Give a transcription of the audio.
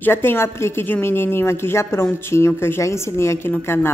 Já tem o aplique de um menininho aqui já prontinho, que eu já ensinei aqui no canal.